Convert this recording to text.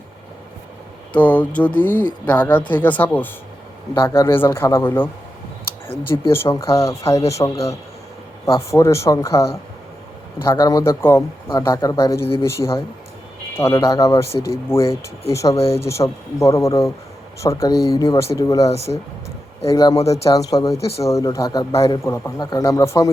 তো যদি ঢাকা থেকে সাপোজ ঢাকার রেজাল্ট খারাপ হইলো, জিপিএর সংখ্যা, ফাইভের সংখ্যা বা ফোরের সংখ্যা ঢাকার মধ্যে কম আর ঢাকার বাইরে যদি বেশি হয়, তাহলে ঢাকা ভার্সিটি, বুয়েট এইসবে যেসব বড় বড় সরকারি ইউনিভার্সিটিগুলো আছে, এগুলোর মধ্যে চান্স পাবে হইতেছে হইলো ঢাকার বাইরের পোলাপানরা, কারণ আমরা ফর্ম।